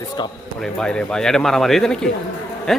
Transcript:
Stop. ওরে ভাই রে ভাই, এটা মারামারি হইতে নাকি? হ্যাঁ।